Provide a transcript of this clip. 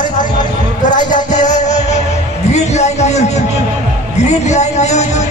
कराई जाती है green line news. Green line news.